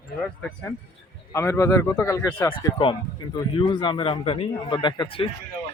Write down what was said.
Viewers দেখছেন আমের বাজার গতকালকের চেয়ে আজকে কম, কিন্তু হিউজ আমের আমদানি আমরা দেখাচ্ছি।